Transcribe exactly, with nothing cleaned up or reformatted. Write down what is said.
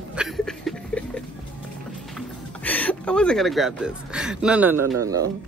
I wasn't gonna grab this. No, no, no, no, no.